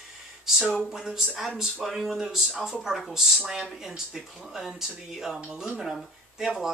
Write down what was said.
So when those atoms, I mean, when those alpha particles slam into the aluminum, they have a lot